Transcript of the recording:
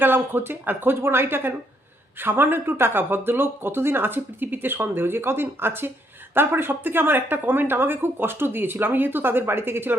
গেলাম খোঁজে, আর খুঁজবো না এটা কেন? সামান্য একটু টাকা, ভদ্রলোক কতদিন আছে পৃথিবীতে সন্দেহ, যে কদিন আছে। তারপরে সবথেকে আমার একটা কমেন্ট আমাকে খুব কষ্ট দিয়েছিল। আমি যেহেতু তাদের বাড়িতে গেছিলাম।